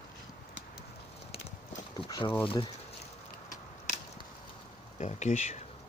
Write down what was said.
Tu przewody jakieś.